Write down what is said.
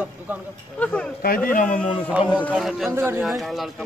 दुकान का। कह दी ना मैं मोनू से बंद कर। बंद कर दी। लड़का।